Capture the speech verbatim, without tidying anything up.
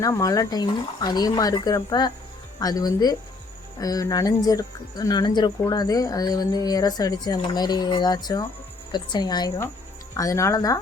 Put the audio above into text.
மழை டைம் அதிகமாக இருக்கிறப்ப அது வந்து நனைஞ்சிருக்கு நனைஞ்சிடக்கூடாது. அது வந்து எரசு அடித்து அந்த மாதிரி ஏதாச்சும் பிரச்சனை ஆயிரும். அதனால தான்.